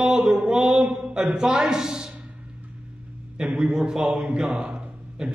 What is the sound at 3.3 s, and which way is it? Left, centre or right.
A man's voice, centre.